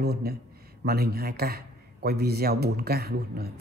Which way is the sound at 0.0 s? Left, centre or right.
Right.